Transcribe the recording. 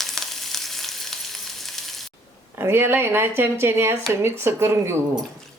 आणि याला आहे ना चमच्याने असं मिक्स करून घेऊ.